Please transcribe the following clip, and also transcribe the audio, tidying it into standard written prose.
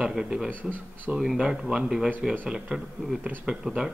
Target devices. So in that one device we have selected, with respect to that.